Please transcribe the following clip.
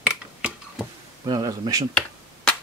Well, that's a mission.